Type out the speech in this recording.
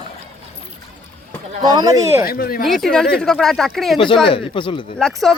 கோமதி, நீட்டி நடிச்சிட்டு இருக்க கூடாது, டக்குனு. இப்போ சொல்லு, இப்போ சொல்லுது. லக்ஸோ.